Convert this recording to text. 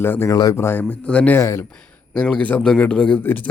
നിങ്ങളുടെ അഭിപ്രായം എന്ത് തന്നെയായാലും നിങ്ങൾക്ക് ശബ്ദം കേട്ടിട്ടൊക്കെ.